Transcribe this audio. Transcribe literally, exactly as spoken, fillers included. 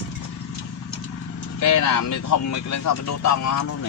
គេណាមានធំមួយកលែងសទៅដូតង់អស់នោះ។